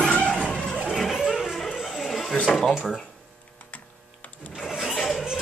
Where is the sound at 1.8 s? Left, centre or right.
Centre.